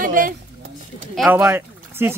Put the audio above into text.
Ah, vaya. Sí.